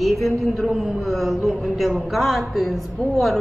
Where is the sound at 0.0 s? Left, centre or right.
Centre.